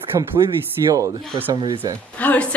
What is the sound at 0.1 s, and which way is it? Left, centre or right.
Speech, right.